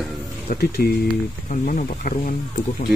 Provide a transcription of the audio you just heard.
Tadi di mana Pak Karungan Dukuh mana?